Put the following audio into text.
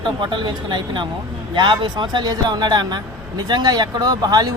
పొట్టలు పెంచుకుని అయిపోయినాము. 50 సంవత్సరాల ఏజ్లో ఉన్నాడా అన్న? నిజంగా ఎక్కడో హాలీవుడ్.